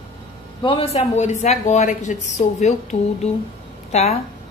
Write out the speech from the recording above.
Bom, meus amores, agora que já dissolveu tudo, tá?